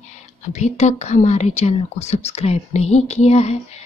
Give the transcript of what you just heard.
अभी तक हमारे चैनल को सब्सक्राइब नहीं किया है।